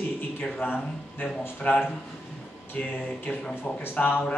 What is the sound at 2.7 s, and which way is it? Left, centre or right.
A man's voice, left.